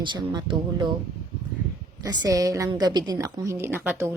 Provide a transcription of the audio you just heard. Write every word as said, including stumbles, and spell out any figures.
Siyang matulog. Kasi ilang gabi din akong hindi nakatulog.